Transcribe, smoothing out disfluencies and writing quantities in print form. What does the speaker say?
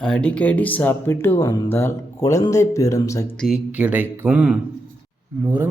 அடிக்கடி சாப்பிட்டு வந்தால் குழந்தை பெறும் சக்தி கிடைக்கும்.